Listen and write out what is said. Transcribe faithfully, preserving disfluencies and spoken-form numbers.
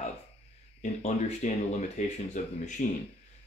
And understand the limitations of the machine.